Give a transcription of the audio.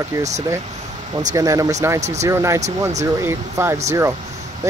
Gears today. Once again, that number is 920-921-0850.